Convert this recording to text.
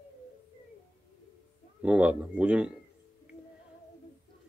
Ну ладно, будем.